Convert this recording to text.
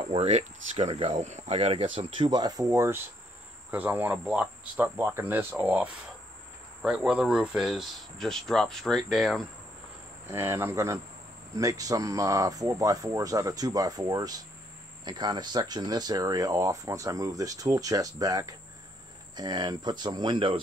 Where it's gonna go. I gotta get some 2x4s because I want to start blocking this off right where the roof is. Just drop straight down, and I'm gonna make some 4x4s out of 2x4s and kind of section this area off once I move this tool chest back and put some windows.